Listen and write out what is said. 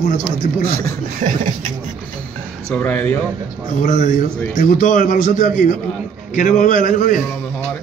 Una sola temporada. Sobra de Dios. Obra de Dios. Sí. ¿Te gustó el baloncesto de aquí? ¿Quieres volver el año que viene? Uno de los mejores.